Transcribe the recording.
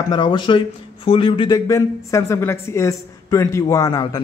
আপনারা অবশ্যই ফুল রিভিউটি দেখবেন Samsung Galaxy S21 Ultra।